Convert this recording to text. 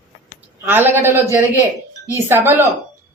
ఆళ్లగడ్డలో జరిగే ఈ సభలో.